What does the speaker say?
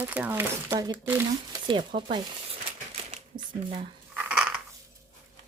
ก็จะเอาสปาเกตตี้เนาะเสียบเข้าไป บิสมิลลาห์